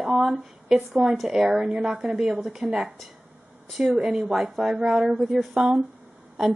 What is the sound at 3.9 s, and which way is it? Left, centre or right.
A woman's voice, centre.